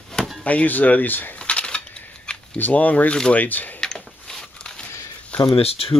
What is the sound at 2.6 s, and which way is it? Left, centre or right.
Speech, left.